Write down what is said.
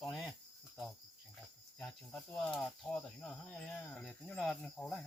Tau ne. Tau, cas tsis nqa tuaj tho tam sim no. Tus nyuj no nws haus lawm.